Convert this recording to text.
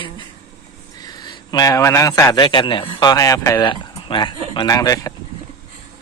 มานั่งสาดด้วยกันเนี่ยพ่อให้อภัยละมานั่งด้วยกัน